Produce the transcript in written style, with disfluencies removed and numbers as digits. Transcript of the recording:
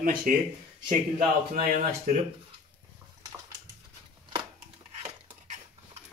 Şeyi şekilde altına yanaştırıp.